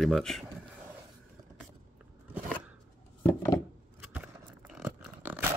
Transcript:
Much.